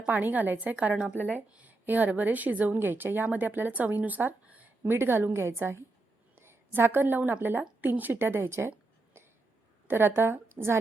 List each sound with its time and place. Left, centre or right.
0.0 s a woman's voice: right
4.8 s a woman's voice: right
9.2 s throat clearing: right
9.8 s a woman's voice: right